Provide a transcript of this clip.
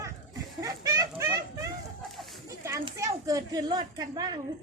มีการเซลเกิดขึ้นรถกันบ้าง